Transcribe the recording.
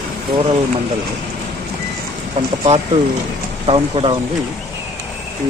Rural మండలం, కొంత part town కూడా ఉంది. ఈ